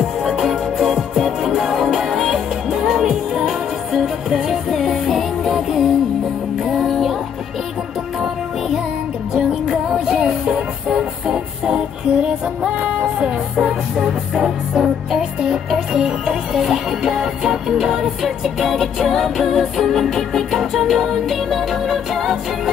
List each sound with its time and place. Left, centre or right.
0.0 s music: centre
9.5 s music: centre; by 13.3 s right
13.6 s music: centre
18.2 s music: centre